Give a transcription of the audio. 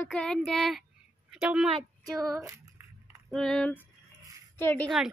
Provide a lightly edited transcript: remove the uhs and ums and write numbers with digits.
എന്റെ ടൊമാറ്റോ ചെടി കാണിച്ചു.